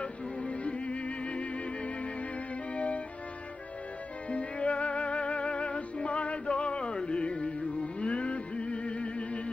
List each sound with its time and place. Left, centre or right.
0.0 s music: left
2.7 s music: left
4.3 s music: left